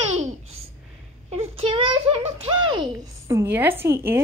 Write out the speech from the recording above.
It's a T-Rex in the case. Yes, he